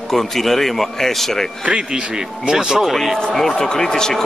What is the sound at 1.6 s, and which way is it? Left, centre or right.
Speech, right.